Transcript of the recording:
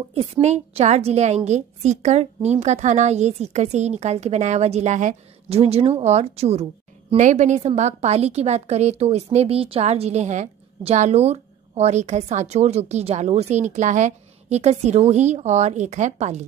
इसमें 4 जिले आएंगे, सीकर, नीम का थाना, ये सीकर से ही निकाल के बनाया हुआ जिला है, झुंझुनू और चूरू। नए बने संभाग पाली की बात करें तो इसमें भी 4 जिले हैं, जालोर और एक है सांचोर जो कि जालोर से ही निकला है, एक है सिरोही और एक है पाली।